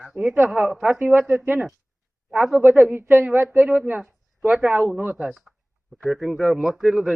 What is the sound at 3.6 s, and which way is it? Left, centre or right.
Speech, right.